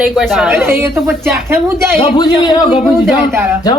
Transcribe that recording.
કોઈ શરમ. અરે એ તો પછી ચાખે હું જાય. ગભુજી, એ ગભુજી, જાય તારા. જાઓ.